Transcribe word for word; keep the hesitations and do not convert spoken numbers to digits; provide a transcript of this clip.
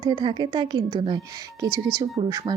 থাকে তা কিন্তু নয়, কিছু কিছু পুরুষ মানুষ।